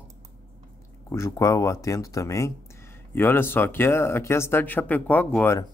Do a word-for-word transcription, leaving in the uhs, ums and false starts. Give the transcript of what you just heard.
Cujo qual eu atendo também. E olha só, aqui é, aqui é a cidade de Chapecó agora.